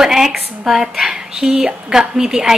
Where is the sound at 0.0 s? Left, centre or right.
Centre.